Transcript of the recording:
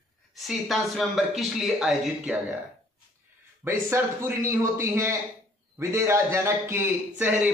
सीता स्वयंवर किस लिए आयोजित किया गया? भाई शर्त पूरी नहीं होती है, विदेहराज जनक के चेहरे।